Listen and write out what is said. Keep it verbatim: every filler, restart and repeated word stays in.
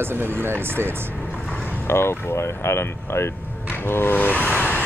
President of the United States? Oh boy, I don't. I. Oh.